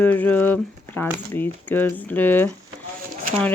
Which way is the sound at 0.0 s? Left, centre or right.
Centre.